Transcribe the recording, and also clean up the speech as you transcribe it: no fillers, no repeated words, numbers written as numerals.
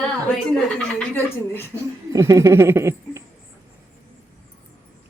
వచ్చింది, వచ్చింది, వీడియో వచ్చింది.